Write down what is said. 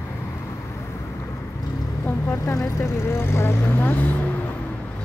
Compartan este video para que más.